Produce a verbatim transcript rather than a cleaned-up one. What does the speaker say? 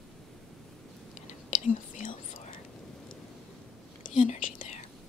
Kind of getting a feel for the energy there.